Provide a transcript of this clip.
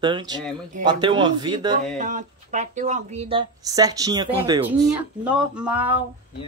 Para ter uma vida. Para ter uma vida certinha com Deus. Certinha, normal.